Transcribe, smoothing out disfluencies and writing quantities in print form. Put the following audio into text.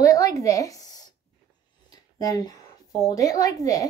Fold it like this, then fold it like this.